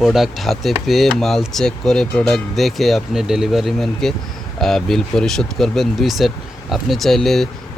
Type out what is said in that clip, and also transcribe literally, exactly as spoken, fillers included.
Product হাতে পেয়ে মাল চেক করে প্রোডাক্ট দেখে আপনি ডেলিভারি ম্যানকে বিল পরিশোধ করবেন। দুই সেট আপনি চাইলে।